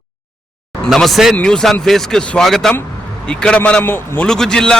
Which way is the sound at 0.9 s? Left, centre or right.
Centre.